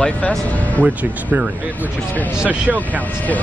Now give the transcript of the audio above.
FliteFest? Which experience? Which experience? So show counts too.